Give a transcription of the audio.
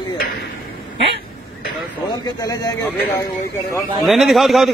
हैं? खोल के चले जाएंगे, फिर आगे वही करेंगे। नहीं नहीं, दिखाओ दिखाओ।